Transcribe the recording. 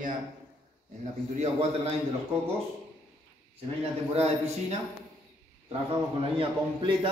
En la pinturía Waterline de los Cocos. Se viene la temporada de piscina. Trabajamos con la línea completa.